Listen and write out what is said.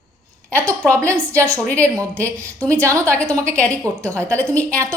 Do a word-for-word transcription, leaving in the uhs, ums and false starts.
এত প্রবলেমস যার শরীরের মধ্যে, তুমি জানো তাকে তোমাকে ক্যারি করতে হয়, তাহলে তুমি এত।